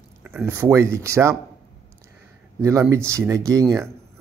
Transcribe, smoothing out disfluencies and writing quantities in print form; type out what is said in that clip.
Lefwayed i yesɛa di la médecine-agi.